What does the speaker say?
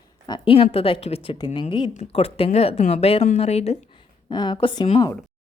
ഇങ്ങനത്തതാക്കി വെച്ചിട്ടുണ്ടെങ്കിൽ ഇത് കൊടുത്തെങ്കിൽ അതുങ്ങ ബേറും നിറയിട്ട് കൊസിയും ആവിടും.